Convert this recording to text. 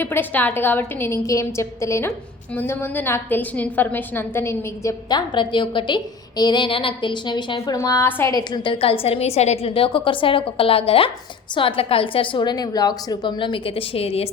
ఇప్పుడే స్టార్ట్ కాబట్టి నేను ఇంకేం చెప్తలేను. ముందు ముందు నాకు తెలిసిన ఇన్ఫర్మేషన్ అంతా నేను మీకు చెప్తా. ప్రతి ఒక్కటి ఏదైనా నాకు తెలిసిన విషయం. ఇప్పుడు మా సైడ్ ఎట్లుంటుంది కల్చర్, మీ సైడ్ ఎట్లుంటుంది, ఒక్కొక్కరి సైడ్ ఒక్కొక్కలాగా కదా. సో అట్లా కల్చర్స్ కూడా నేను వ్లాగ్స్ రూపంలో మీకైతే షేర్ చేస్తాను.